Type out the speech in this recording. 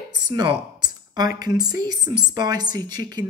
It's not. I can see some spicy chicken.